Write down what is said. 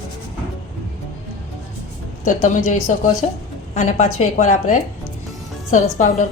તો તમે જોઈ શકો છો, આને પાછું એકવાર આપણે સરસ પાવડર.